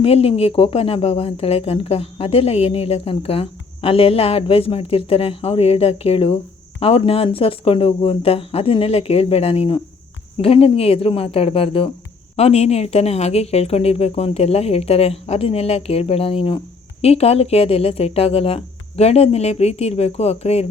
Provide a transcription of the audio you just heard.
ಮೇಲೆ ನಿಮಗೆ ಕೋಪನ ಭಾವ ಅಂತಾಳೆ ಕನಕ. ಅದೆಲ್ಲ ಏನೂ ಇಲ್ಲ ಕನಕ, ಅಲ್ಲೆಲ್ಲ ಅಡ್ವೈಸ್ ಮಾಡ್ತಿರ್ತಾರೆ, ಅವ್ರು ಹೇಳ್ದಾಗ ಕೇಳು, ಅವ್ರನ್ನ ಅನುಸರಿಸ್ಕೊಂಡು ಹೋಗು ಅಂತ. ಅದನ್ನೆಲ್ಲ ಕೇಳಬೇಡ ನೀನು. ಗಂಡನಿಗೆ ಎದುರು ಮಾತಾಡಬಾರ್ದು, ಅವನೇನು ಹೇಳ್ತಾನೆ ಹಾಗೆ ಕೇಳ್ಕೊಂಡಿರ್ಬೇಕು ಅಂತೆಲ್ಲ ಹೇಳ್ತಾರೆ, ಅದನ್ನೆಲ್ಲ ಕೇಳಬೇಡ ನೀನು. ಈ ಕಾಲಕ್ಕೆ ಅದೆಲ್ಲ ಸೆಟ್ ಆಗೋಲ್ಲ. ಗಂಡನ ಮೇಲೆ ಪ್ರೀತಿ ಇರಬೇಕು, ಅಕ್ಕರೆ ಇರಬೇಕು.